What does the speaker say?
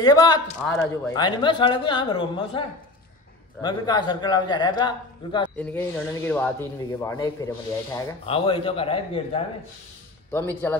ये बात। हाँ राजू भाई। आने में साले को यहाँ भरो मैं उसे। मैं विकास सर्कल आओ जा रहा है विकास। इनके इन्होंने गिरवा 3 बीघे बाण एक फेरे में लिया है। हाँ वही तो कर रहा है गिरता है। तो अमित चला।